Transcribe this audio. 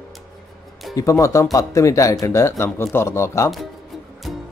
ഇപ്പം മൊത്തം 10 മിനിറ്റ് ആയിട്ടുണ്ട്. നമുക്കൊന്ന് തുറന്നു നോക്കാം.